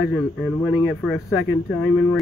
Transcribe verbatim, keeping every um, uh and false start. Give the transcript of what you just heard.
Legend and winning it for a second time in.